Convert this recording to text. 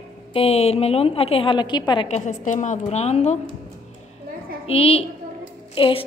El melón hay que dejarlo aquí para que se esté madurando. Y